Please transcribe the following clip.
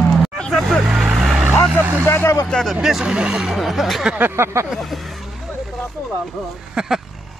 Ансаптын. Ансаптын бәдә вахтады. 5.